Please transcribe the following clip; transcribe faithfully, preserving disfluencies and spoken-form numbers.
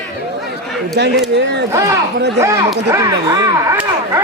ఉద్దంగా.